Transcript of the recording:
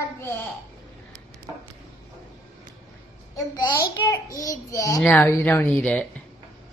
You better eat it. No, you don't eat it.